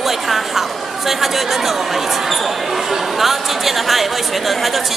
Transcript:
为他好，所以他就会跟着我们一起做。然后渐渐的，他也会学得，他就其实。